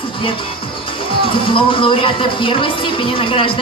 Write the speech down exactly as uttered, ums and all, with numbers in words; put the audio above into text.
Лет. Дипломом лауреата первой степени награждается.